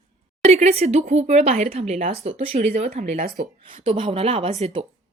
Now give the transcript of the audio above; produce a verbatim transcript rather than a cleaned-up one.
तर इकडे सिद्धू खूप वेळ बाहेर थांबलेला असतो. तो शिडीजवळ थांबलेला असतो. तो भावनाला आवाज देतो.